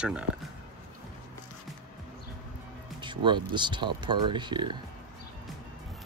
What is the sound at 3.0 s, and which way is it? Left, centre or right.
Speech, centre.